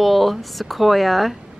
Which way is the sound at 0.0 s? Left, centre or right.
Centre.